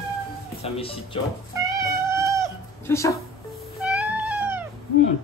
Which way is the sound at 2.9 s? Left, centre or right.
Centre.